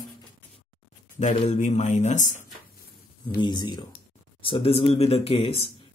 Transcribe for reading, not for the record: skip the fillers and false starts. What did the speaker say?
that will be minus V0. So this will be the case.